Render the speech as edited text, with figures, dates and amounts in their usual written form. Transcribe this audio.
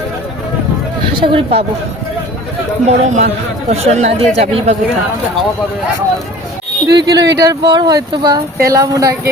আশা করি পাবো। বড় মা দর্শন না দিয়ে যাবেই বা কোথায়। 2 কিলোমিটার পর হয়তো বা পেলাম ওনাকে।